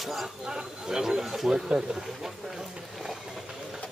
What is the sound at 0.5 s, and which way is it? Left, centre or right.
Speech, centre.